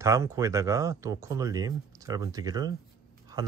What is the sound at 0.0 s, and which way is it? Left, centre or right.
Speech, centre.